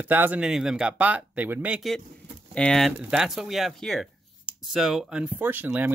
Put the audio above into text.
If 1,000 any of them got bought, they would make it. And that's what we have here. So unfortunately, I'm